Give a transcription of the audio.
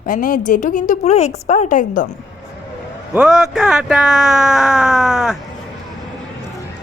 মানে জেঠু কিন্তু পুরো এক্সপার্ট একদম। ও কাটা।